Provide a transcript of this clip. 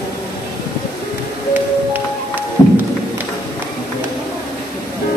(no speech)